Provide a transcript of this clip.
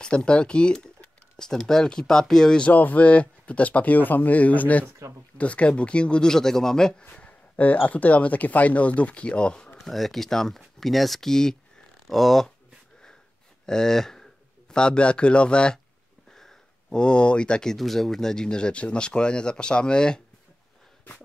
Stempelki, stempelki, papier ryżowy, tu też papierów mamy różne do scrapbookingu, dużo tego mamy. A tutaj mamy takie fajne ozdóbki, o, jakieś tam pineski, o, farby akrylowe, o, i takie duże, różne dziwne rzeczy. Na szkolenie zapraszamy.